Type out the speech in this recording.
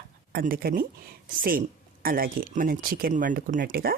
అందుకని సేమ్ అలాగే మనం చికెన్ వండుకున్నట్టుగా.